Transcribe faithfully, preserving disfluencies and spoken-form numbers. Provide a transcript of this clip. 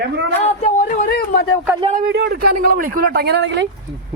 ഒരു ഒരു മറ്റേ കല്യാണ വീഡിയോ എടുക്കാൻ നിങ്ങളെ വിളിക്കൂലട്ടോ അങ്ങനെയാണെങ്കിൽ.